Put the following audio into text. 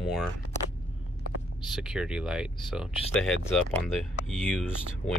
More security light. So just a heads up on the used window.